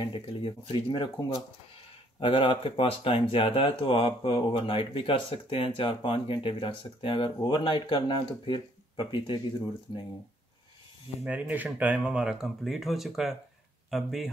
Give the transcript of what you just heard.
घंटे के लिए फ्रिज में रखूँगा। अगर आपके पास टाइम ज़्यादा है तो आप ओवरनाइट भी कर सकते हैं, 4-5 घंटे भी रख सकते हैं। अगर ओवरनाइट करना है तो फिर पपीते की ज़रूरत नहीं है। ये मैरिनेशन टाइम हमारा कंप्लीट हो चुका है। अभी।